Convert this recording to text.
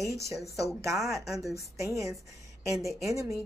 Nature. So God understands, and the enemy